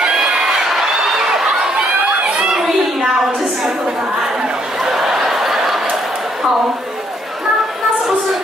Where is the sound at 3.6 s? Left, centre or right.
Centre.